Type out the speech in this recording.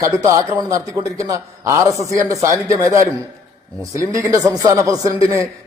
കടുത്ത ആക്രമണം നടത്തിക്കൊണ്ടിരിക്കുന്ന RSSകാരന്റെ സാന്നിധ്യം ഏതായാലും മുസ്ലിം ലീഗിന്റെ സംസ്ഥാന പ്രസിഡന്റിന്